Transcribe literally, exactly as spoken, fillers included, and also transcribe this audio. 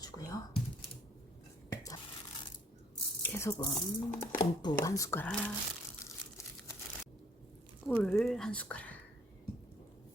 주고요. 깨소금 듬뿍 한 숟가락, 꿀 한 숟가락.